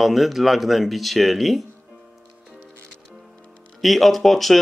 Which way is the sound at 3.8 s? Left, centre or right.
Centre.